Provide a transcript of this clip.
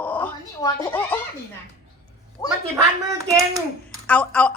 เอาอันนี้ออก โอ้ โอ้ โอ้ นี่นะ มันสิพันมือเก่ง เอา